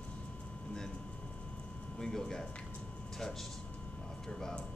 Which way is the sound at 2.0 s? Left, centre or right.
Centre.